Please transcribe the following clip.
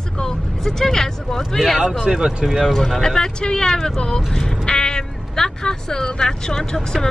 Ago. Is it 2 years ago? 3 years ago? I would say about 2 years ago now. Yeah. About 2 years ago, that castle that Sean took some of